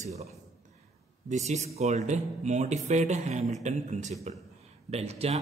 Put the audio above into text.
0. This is called modified Hamilton principle. Delta.